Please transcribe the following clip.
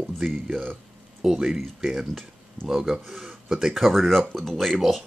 The old 80s band logo, but they covered it up with the label.